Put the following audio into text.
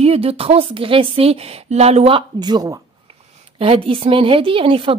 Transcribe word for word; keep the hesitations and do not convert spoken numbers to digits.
Lieu de transgresser la loi du roi. هاد Ismène هادي يعني.